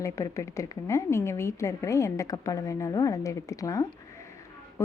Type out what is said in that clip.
கடலைப்பருப்பு எடுத்துருக்குங்க. நீங்கள் வீட்டில் இருக்கிற எந்த கப்பால் வேணாலும் அளந்து எடுத்துக்கலாம்.